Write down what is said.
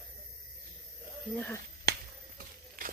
นี่นะคะ